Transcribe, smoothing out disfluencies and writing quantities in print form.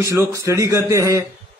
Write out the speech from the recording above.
कुछ लोग स्टडी करते हैं।